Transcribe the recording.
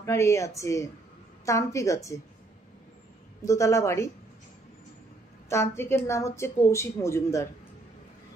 আপনার আছে, তান্ত্রিক আছে, দোতলা বাড়ি। তান্ত্রিকের নাম হচ্ছে কৌশিক মজুমদার।